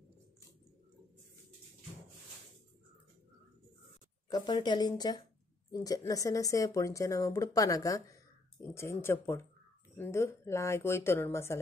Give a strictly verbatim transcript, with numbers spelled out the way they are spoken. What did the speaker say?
ಕಪ್ಪರಟಲ್ಲಿ ಇಂಚ ಇಂಚ ನಸೆ ನಸೆ ಪೊಡು ಇಂಚ ನಮ್ಮ ಬುಡ್ಪನಾಗ ಇಂಚ ಇಂಚ ಪೊಡು ಒಂದು ಲಾಯ್ಕ್ ಒಯ್ತು ನೋಡಿ ಮಸಾಲೆ.